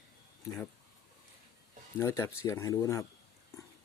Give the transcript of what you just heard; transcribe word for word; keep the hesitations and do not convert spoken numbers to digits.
นะครับ เดี๋ยวจับเสียงให้รู้นะครับ